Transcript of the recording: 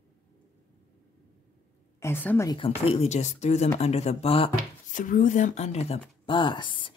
And somebody completely just threw them under the bus. Threw them under the bus.